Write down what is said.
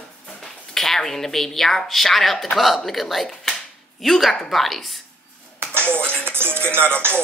Carrying the baby out, shot out the club, nigga. Like, you got the bodies. More, cannot.